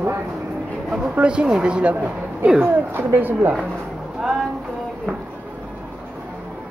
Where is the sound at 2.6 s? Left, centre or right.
Right.